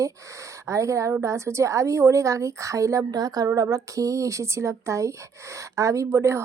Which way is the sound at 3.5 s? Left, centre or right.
Right.